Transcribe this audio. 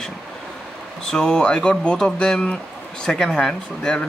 So I got both of them second hand, so they are a